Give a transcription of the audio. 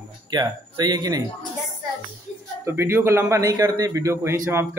क्या सही है कि नहीं? तो वीडियो को लंबा नहीं करते, वीडियो को यहीं समाप्त।